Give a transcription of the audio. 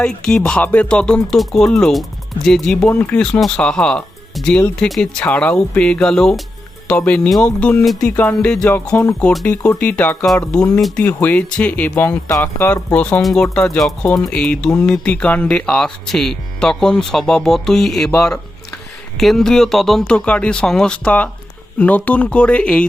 কিভাবে তদন্ত করলো যে জীবনকৃষ্ণ সাহা জেল থেকে ছাড়াও পেয়ে গেল? তবে নিয়োগ দুর্নীতিকাণ্ডে যখন কোটি কোটি টাকার দুর্নীতি হয়েছে এবং টাকার প্রসঙ্গটা যখন এই দুর্নীতিকাণ্ডে আসছে, তখন স্বভাবতই এবার কেন্দ্রীয় তদন্তকারী সংস্থা নতুন করে এই